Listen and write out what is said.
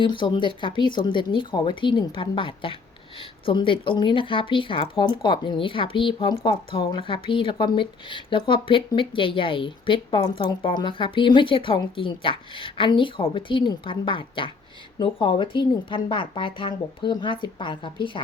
ลืมสมเด็จค่ะพี่สมเด็จนี้ขอไว้ที่1,000 บาทจ้ะ สมเด็จองค์นี้นะคะ พี่ขาพร้อมกรอบอย่างนี้ค่ะ พี่พร้อมกรอบทองนะคะ พี่แล้วก็เม็ดแล้วก็เพชรเม็ดใหญ่ๆ เพชรปลอมทองปลอมนะคะ พี่ไม่ใช่ทองจริงจ้ะอันนี้ขอไว้ที่1,000 บาทจ้ะหนูขอไว้ที่1,000 บาทปลายทางบวกเพิ่ม50 บาทค่ะพี่ขา